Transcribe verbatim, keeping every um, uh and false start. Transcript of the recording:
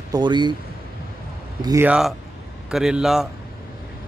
तोरी, घिया, करेला।